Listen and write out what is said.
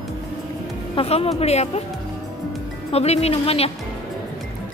Kakak mau beli apa? Mau beli minuman ya?